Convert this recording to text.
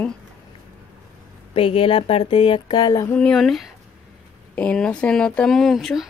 Pegué la parte de acá, las uniones. No se nota mucho.